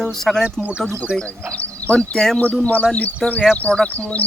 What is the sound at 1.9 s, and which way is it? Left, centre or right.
Speech, centre.